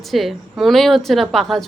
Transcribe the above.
মনেই হচ্ছে না পাখা।